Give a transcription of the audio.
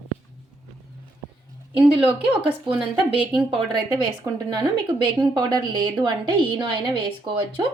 ఇందులోకి ఒక స్పూన్ అంతా బేకింగ్ పౌడర్ అయితే వేసుకుంటున్నాను. మీకు బేకింగ్ పౌడర్ లేదు అంటే ఈనో అయినా వేసుకోవచ్చు.